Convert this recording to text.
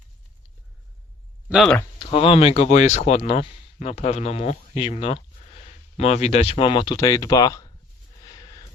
Dobra, chowamy go, bo jest chłodno. Na pewno mu zimno. Ma widać, mama tutaj dba.